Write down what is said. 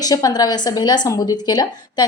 115व्या सभेला संबोधित केलं.